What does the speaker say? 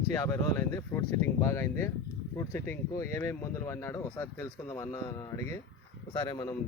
50 రోజులు అయింది. Fruit setting బాగా అయింది. ఫ్రూట్ సెట్టింగ్కు ఏమేమి మందులు వాడినాడో ఒకసారి తెలుసుకుందాం అన్న అడిగి ఒకసారి మనం.